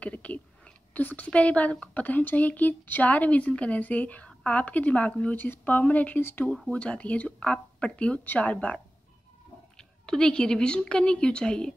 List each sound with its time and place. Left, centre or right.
0.0 s speech: left
6.7 s a woman's voice: left